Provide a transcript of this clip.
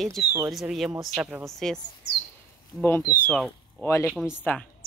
De flores eu ia mostrar pra vocês. Bom, pessoal, olha como está.